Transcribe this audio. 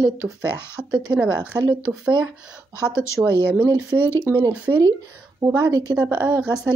التفاح. حطت هنا بقى خل التفاح وحطت شوية من الفيري، وبعد كده بقى غسلت.